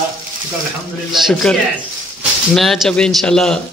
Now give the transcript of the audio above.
शुक्र अल्हम्दुलिल्लाह। शुक्र। मैच अब इंशाल्लाह।